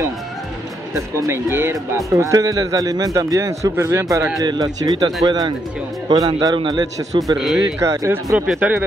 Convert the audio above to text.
Estas comen hierba. Ustedes les alimentan bien, súper bien, para que las chivitas puedan dar una leche súper rica. Es propietario de